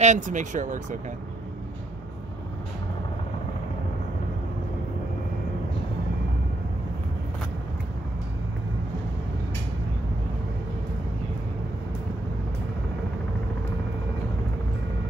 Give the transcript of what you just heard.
And to make sure it works okay.